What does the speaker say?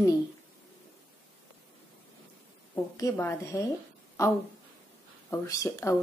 ओ के बाद है औ, औ।